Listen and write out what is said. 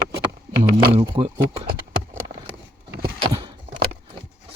Но одной рукой, оп.